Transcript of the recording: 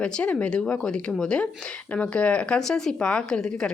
வச்சு அதை மெதுவாக கொதிக்கும் போது நமக்கு கன்சிஸ்டன்சி பார்க்குறதுக்கு.